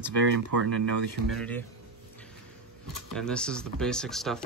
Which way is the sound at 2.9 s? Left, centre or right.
Centre.